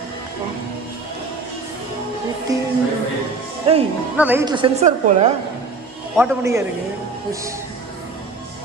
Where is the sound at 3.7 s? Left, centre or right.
Centre.